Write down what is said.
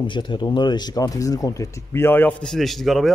Olmuş yatay onları değiştirdik. Antifrizini kontrol ettik. Bir yağ yaftesi değiştirdik arabaya.